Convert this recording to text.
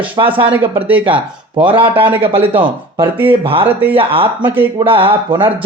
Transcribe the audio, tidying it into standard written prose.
విశ్వాసానికి ప్రతీక, పోరాటానికి ఫలితం. ప్రతి భారతీయ ఆత్మకి కూడా.